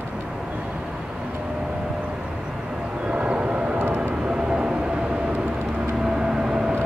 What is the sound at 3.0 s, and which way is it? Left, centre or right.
Vehicle, right.